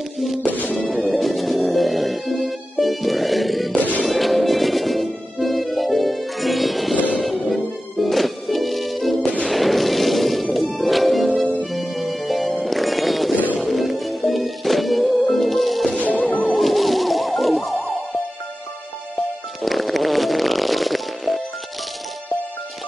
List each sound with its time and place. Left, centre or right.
0.2 s music: centre
16.0 s music: left
16.5 s music: centre
19.6 s music: centre